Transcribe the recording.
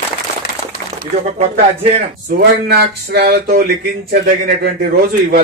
ఇది ఒక కొత్త అధ్యయనం, సువర్ణాక్షరాలతో లిఖించదగినటువంటి రోజు ఇవాళ.